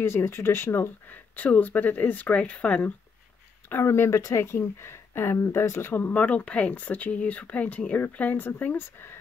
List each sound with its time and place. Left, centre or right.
0.0 s speech: left
3.7 s speech: left
4.2 s speech: left
6.1 s speech: left